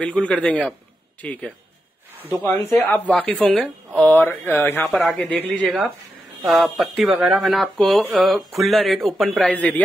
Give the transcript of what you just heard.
बिल्कुल कर देंगे आप, ठीक है। दुकान से आप वाकिफ होंगे और यहाँ पर आके देख लीजिएगा आप। पत्ती वगैरह मैंने आपको खुला rate open price दे दिया।